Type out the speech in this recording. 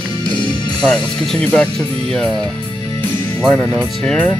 All right, let's continue back to the liner notes here.